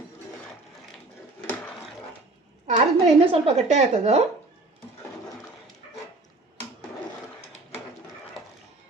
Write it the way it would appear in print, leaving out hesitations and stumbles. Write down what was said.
ಆರಿದ್ಮೇಲೆ ಇನ್ನೂ ಸ್ವಲ್ಪ ಗಟ್ಟಿ ಆಗ್ತದೆ.